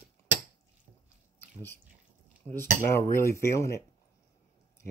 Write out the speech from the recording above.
I'm just not really feeling it.